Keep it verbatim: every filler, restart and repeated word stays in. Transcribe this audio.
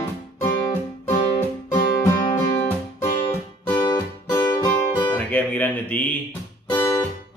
And again, we're in the D.